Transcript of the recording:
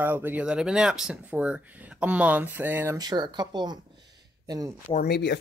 Video that I've been absent for a month, and I'm sure a couple and or maybe a